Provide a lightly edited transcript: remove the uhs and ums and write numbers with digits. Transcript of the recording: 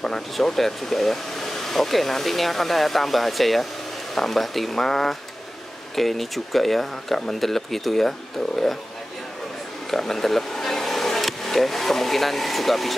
Pernah disolder juga ya. Oke, nanti ini akan saya tambah aja ya, tambah timah. Oke, ini juga ya agak mendelep gitu ya, tuh ya, agak mendelep. Oke, kemungkinan juga bisa.